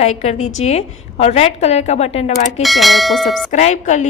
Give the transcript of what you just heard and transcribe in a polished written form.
Like कर दीजिए और रेड कलर का बटन दबा के चैनल को सब्सक्राइब कर लीजिए।